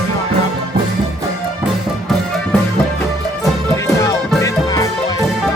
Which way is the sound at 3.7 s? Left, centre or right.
Centre.